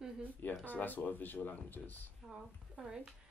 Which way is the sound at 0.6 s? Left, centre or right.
Left.